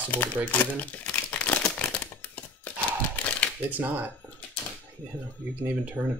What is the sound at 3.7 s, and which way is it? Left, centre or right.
Speech, right.